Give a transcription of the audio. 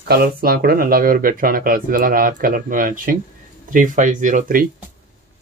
கலர்ஸ்லாம் கூட நல்லாவே ஒரு பெட்டரான கலர்ஸ். இதெல்லாம் rare colour matching. 3503.